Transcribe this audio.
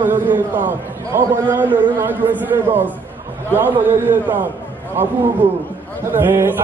Nọnyere ihe taa. Ọkwa ihe a mere na ajụ esi Lagos bịa nọnyere ihe taa. Akwaugo. The